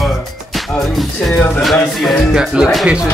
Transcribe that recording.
Oh, these chairs. Got little pictures.